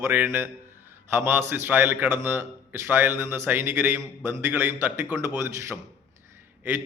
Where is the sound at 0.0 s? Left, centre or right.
Right.